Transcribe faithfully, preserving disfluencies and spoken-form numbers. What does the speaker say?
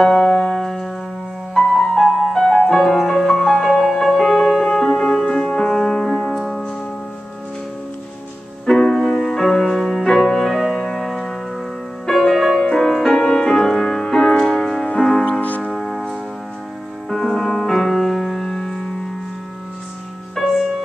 (no speech)